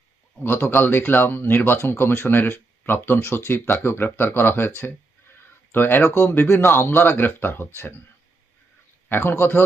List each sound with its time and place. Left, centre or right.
0.3 s speech: left
9.0 s speech: left